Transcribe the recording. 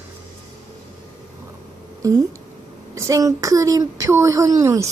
응? 생크림 표현용.